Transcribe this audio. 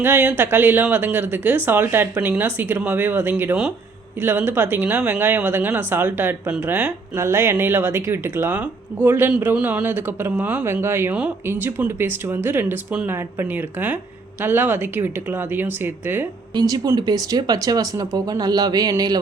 வெங்காயம் தக்காளியெல்லாம் வதங்கிறதுக்கு salt add பண்ணிங்கன்னா சீக்கிரமாகவே வதங்கிடும். இதில் வந்து பார்த்திங்கன்னா வெங்காயம் வதங்க நான் சால்ட் ஆட் பண்ணுறேன். நல்லா எண்ணெயில் வதக்கி விட்டுக்கலாம். கோல்டன் ப்ரௌன் ஆனதுக்கப்புறமா வெங்காயம், இஞ்சி பூண்டு பேஸ்ட்டு வந்து 2 ஸ்பூன் நான் ஆட் பண்ணியிருக்கேன். நல்லா வதக்கி விட்டுக்கலாம். அதையும் சேர்த்து இஞ்சி பூண்டு பேஸ்ட்டு பச்சை வாசனை போக நல்லாவே எண்ணெயில்.